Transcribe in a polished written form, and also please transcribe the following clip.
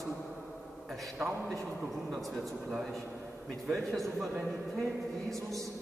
Erstaunlich und bewundernswert zugleich, mit welcher Souveränität Jesus